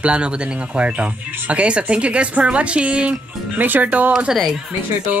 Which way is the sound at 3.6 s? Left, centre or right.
Right.